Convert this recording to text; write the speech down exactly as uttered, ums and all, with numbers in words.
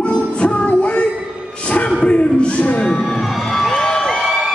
Welterweight Championship.